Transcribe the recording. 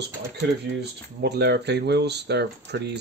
But I could have used model aeroplane wheels. They're pretty easy.